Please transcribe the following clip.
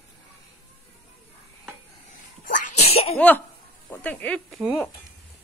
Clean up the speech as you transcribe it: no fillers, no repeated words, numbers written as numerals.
Wah, kok teng ibu.